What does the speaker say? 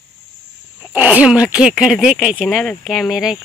तेमा खेकड देखायचे ना कॅमेरा.